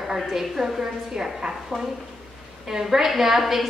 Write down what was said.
Our day programs here at PathPoint. And right now things